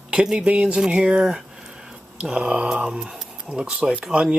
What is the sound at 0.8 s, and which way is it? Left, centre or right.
Speech, centre.